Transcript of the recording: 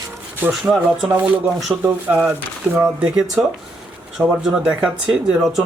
প্রশ্ন। আর রচনামূলক অংশ তো তোমরা দেখেছো, সবার জন্য দেখাচ্ছি যে রচনা।